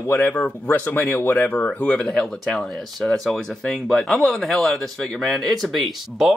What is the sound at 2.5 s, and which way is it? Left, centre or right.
Speech, centre.